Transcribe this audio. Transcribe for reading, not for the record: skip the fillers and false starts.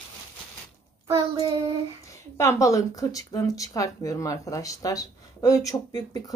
Balığı. Ben balığın kılçıklarını çıkartmıyorum arkadaşlar. Öyle çok büyük bir